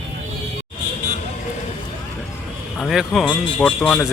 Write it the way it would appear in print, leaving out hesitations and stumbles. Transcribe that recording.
আমি এখন বর্তমানে।